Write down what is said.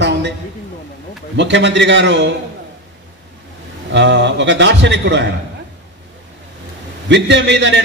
ఉంది. ముఖ్యమంత్రి గారు ఒక దార్శనికుడు. ఆయన విద్య మీద నేను.